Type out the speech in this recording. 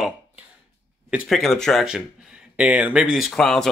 It's picking up traction. And maybe these clowns